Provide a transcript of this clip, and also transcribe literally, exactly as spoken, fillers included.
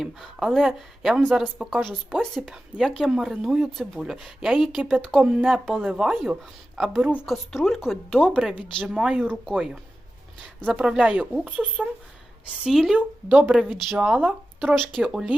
Але я вам зараз покажу спосіб, як я мариную цибулю. Я її кип'ятком не поливаю, а беру в каструльку, добре віджимаю рукою. Заправляю уксусом, сіллю, добре віджала, трошки олії.